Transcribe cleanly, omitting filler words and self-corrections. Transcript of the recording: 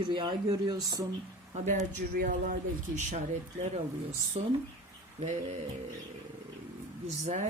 Rüya görüyorsun, haberci rüyalar, belki işaretler alıyorsun ve güzel.